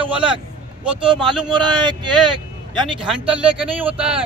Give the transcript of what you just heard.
वो अलग। वो तो मालूम हो रहा है कि एक यानी कि हैंडल लेके नहीं होता है।